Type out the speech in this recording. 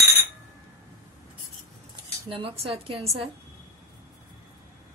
नमक स्वाद के अनुसार।